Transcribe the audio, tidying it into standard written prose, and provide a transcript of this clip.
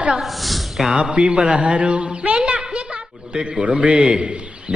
കാപ്പിയും പലഹാരവും. വേണ്ട. കുട്ടി കുറുമ്പി.